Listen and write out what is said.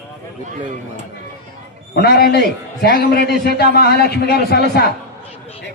ఉన్నారండి. శాగంరెడ్డి సీతా మహాలక్ష్మి గారు సలస.